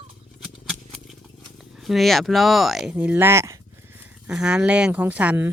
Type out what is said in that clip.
เรียบร้อย นี่แหละ อาหารแลงของฉัน